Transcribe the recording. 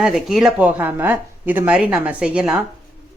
அது கீழே போகாமல் இது மாதிரி நம்ம செய்யலாம்.